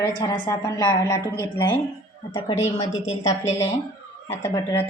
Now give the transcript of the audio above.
छान असा आपण लाटून घेतला आहे. आता कढईमध्ये तेल तापलेलं आहे. आता भटुरा.